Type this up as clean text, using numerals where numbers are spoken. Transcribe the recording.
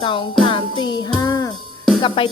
2 3 4 5 กลับไป